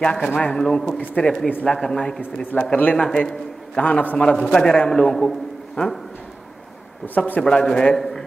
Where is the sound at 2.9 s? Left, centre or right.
Centre.